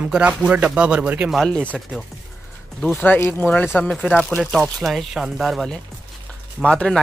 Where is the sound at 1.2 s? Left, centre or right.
Centre.